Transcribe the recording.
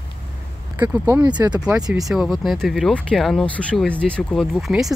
Как вы помните, это платье висело вот на этой веревке, оно сушилось здесь около 2 месяцев.